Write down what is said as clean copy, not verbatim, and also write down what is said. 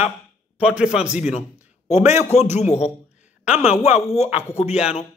Poultry farms yi bi no, wɔbɛyɛ cold room wɔ hɔ ama wo a wowɔ akokɔ biara no.